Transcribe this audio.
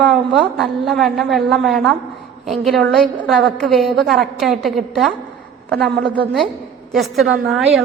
ആകുമ്പോൾ നല്ല വെള്ളം വേണം, എങ്കിലുള്ളൂ റവക്ക് വേവ് കറക്റ്റായിട്ട് കിട്ടുക. അപ്പം നമ്മളിതൊന്ന് ജസ്റ്റ് നന്നായി.